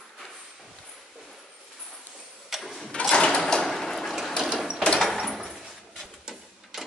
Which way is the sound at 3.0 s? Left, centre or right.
Centre.